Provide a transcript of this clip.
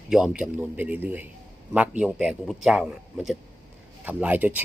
ยอมจำนนไปเรื่อยๆมรรคมีองค์แปดของพุทธเจ้านะมันจะ ทำลายเจ้า